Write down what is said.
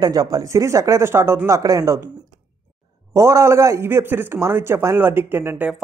అని చెప్పాలి. సిరీస్ ఎక్కడైతే స్టార్ట్ అవుతుందో అక్కడే ఎండ్ అవుతుంది. ఓవరాల్గా ఈ వెబ్ సిరీస్కి మనం ఇచ్చే ఫైనల్ వర్డిక్ట్ ఏంటంటే,